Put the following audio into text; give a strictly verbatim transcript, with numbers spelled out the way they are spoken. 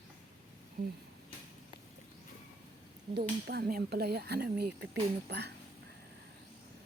Hmm. Doon pa, may ampalaya, ano, may pipino pa.